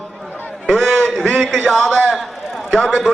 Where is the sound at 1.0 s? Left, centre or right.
Centre.